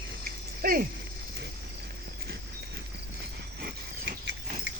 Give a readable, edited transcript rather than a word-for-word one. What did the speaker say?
Hey.